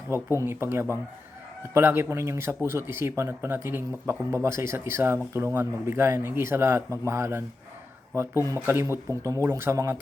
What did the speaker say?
Huwag pong ipagyabang. At palagi po ninyong isapuso at isipan at panatiling magpakumbaba sa isa't isa, magtulungan, magbigayan, higit sa lahat, magmahalan. Huwag pong makalimot pong tumulong sa mga